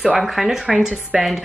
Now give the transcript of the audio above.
So I'm kind of trying to spend